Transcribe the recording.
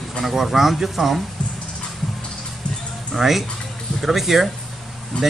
It's going to go around your thumb. All right, look it over here. And then